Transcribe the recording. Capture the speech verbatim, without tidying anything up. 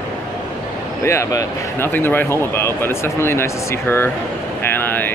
But yeah, but nothing to write home about, but it's definitely nice to see her, and I.